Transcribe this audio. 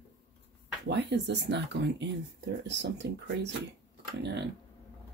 Why is this not going in? There is something crazy going on.